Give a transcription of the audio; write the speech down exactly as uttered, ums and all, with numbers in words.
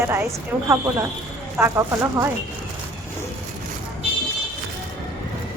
আর ice cream খাবো না, তা কখনো হয়?